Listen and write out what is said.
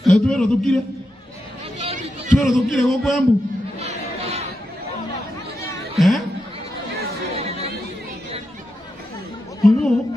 Twero tukire. Twero tukire gũkũ Embu. Eh? You know.